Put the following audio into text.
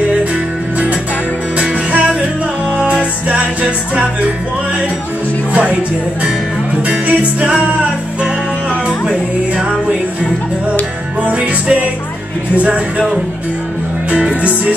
I haven't lost, I just haven't won quite yet. But it's not far away. I'm waking up more each day because I know if this is.